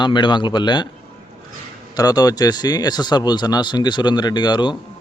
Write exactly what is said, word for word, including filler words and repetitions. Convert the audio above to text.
మేడిమాకులపల్లె. తర్వాత వచ్చేసి SSR bulls అన్న, సుంకి సురేందర్ రెడ్డి గారు.